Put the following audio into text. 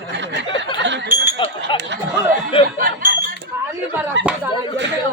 அறிவு பாரா, கூத்தாடா, என்ன?